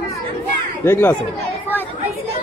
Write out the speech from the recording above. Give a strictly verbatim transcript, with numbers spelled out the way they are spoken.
A class?